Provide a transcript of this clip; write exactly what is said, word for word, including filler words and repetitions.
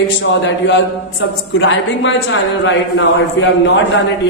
Make sure that you are subscribing my channel right now if you have not done it.